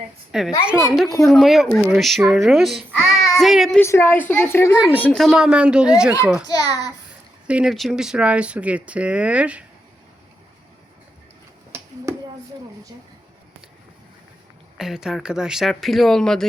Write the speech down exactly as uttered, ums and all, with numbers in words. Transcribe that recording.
Evet, şu anda kurumaya uğraşıyoruz. Zeynep, bir sürahi su getirebilir misin? Tamamen dolacak o. Yapacağız. Zeynep'ciğim, bir sürahi su getir. Bu biraz zor olacak. Evet arkadaşlar, pili olmadığı